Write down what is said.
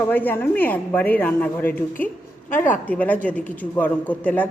সবাই জানো আমি একবারেই রান্নাঘরে ঢুকি, আর রাত্রিবেলা যদি কিছু গরম করতে লাগে।